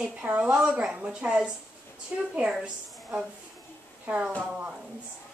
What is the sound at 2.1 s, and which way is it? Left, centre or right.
Speech, right.